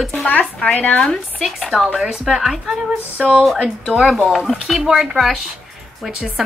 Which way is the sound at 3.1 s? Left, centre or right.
Centre.